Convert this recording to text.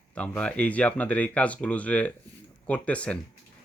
তো আমরা এই যে আপনাদের এই কাজগুলো যে করতেছেন,